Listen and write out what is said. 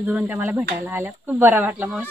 दुरून त्या मला भेटायला आल्या, खूप बरा वाटला मावशी.